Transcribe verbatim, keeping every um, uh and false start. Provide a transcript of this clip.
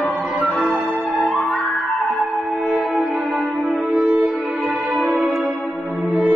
(no speech)